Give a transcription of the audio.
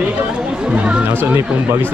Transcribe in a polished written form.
Nak masuk ni pun baris.